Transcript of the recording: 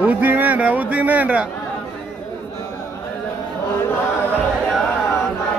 Udhi nenda, udhi nenda.